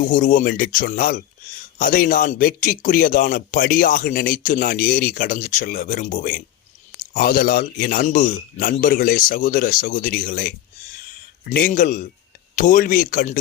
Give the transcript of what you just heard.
கூறுவோம் என்று சொன்னால், அதை நான் வெற்றிக்குரியதான படியாக நினைத்து நான் ஏறி கடந்து செல்ல விரும்புவேன். ஆதலால் என் அன்பு நண்பர்களே, சகோதர சகோதரிகளே, நீங்கள் தோல்வியை கண்டு